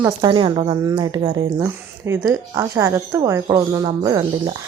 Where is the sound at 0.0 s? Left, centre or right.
Centre.